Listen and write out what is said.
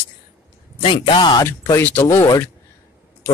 Thank God, praise the Lord, for